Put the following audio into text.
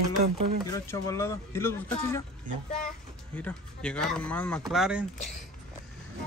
Están todos. Mira, chavalada. ¿Y los buscaste ya? No. Mira, llegaron más McLaren.